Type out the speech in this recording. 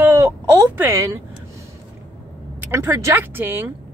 Open and projecting.